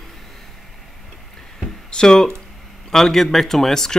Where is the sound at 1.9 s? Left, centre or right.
Centre.